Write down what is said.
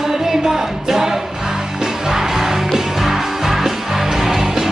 ได้มั่นใจ